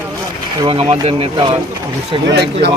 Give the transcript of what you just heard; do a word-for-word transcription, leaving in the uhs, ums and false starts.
এবং আমাদের নেতা অভিষেক ব্যানার্জি এবং।